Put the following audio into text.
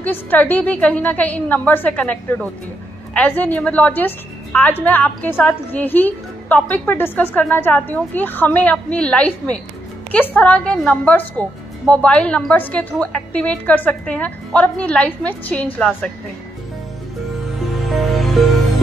की स्टडी भी कहीं ना कहीं इन नंबर से कनेक्टेड होती है। As a numerologist आज मैं आपके साथ यही टॉपिक पर डिस्कस करना चाहती हूँ कि हमें अपनी लाइफ में किस तरह के नंबर्स को मोबाइल नंबर्स के थ्रू एक्टिवेट कर सकते हैं और अपनी लाइफ में चेंज ला सकते हैं।